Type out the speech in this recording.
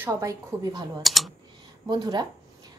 সবাই খুবই ভালো আছেন। বন্ধুরা,